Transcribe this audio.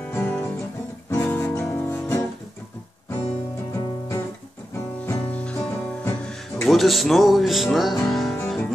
Вот и снова весна.